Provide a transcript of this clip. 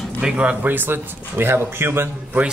Bigrock bracelet. We have a Cuban bracelet.